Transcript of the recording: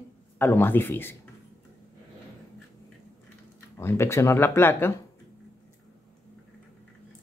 a lo más difícil. Vamos a inspeccionar la placa.